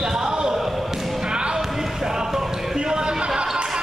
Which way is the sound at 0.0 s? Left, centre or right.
Right.